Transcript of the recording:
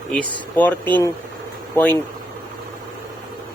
Is 14.